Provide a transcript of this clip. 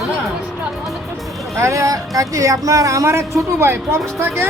না? তাহলে কাকি আপনার আমার এক ছোট ভাই প্রবাস থাকে।